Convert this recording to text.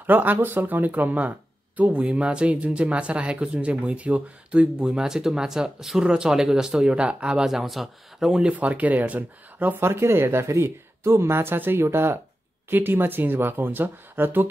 र आगो सल्काउने क्रममा त्यो भुइँमा चाहिँ जुन चाहिँ माछा राखेको जुन चाहिँ भुइँ थियो, त्यो भुइँमा चाहिँ त्यो माछा सुर्र चलेको जस्तो एउटा आवाज आउँछ र उनले फर्केर हेर्छन् र फर्केर हेर्दाखेरि त्यो माछा चाहिँ एउटा केटीमा चेन्ज भएको हुन्छ र त्यो।